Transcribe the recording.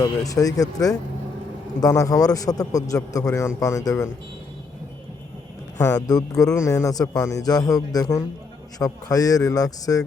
যাবে। সেই ক্ষেত্রে দানা খাবারের সাথে পর্যাপ্ত পরিমাণ পানি দেবেন। হ্যাঁ, দুধ গরুর মেন আছে পানি। যাই হোক, দেখুন সব খাইয়ে রিল্যাক্সে।